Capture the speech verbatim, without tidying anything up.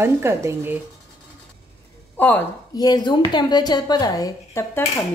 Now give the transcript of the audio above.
बंद कर देंगे और ये रूम टेम्परेचर पर आए तब तक हम।